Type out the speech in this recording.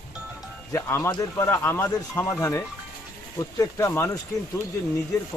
যে আমাদের পাড়া আমাদের সমাধানে প্রত্যেকটা মানুষ কিন্তু যে নিজের।